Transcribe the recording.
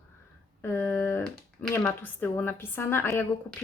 Nie ma tu z tyłu napisane, a ja go kupiłam.